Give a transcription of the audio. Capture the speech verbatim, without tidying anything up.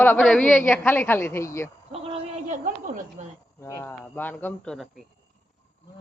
ઓલા બધા વીએ ગયા, ખાલી ખાલી થઈ ગયો. છોકરો વ્યાઈ ગયા, ગમતું નથી મને. હા, બાન ગમતો નથી.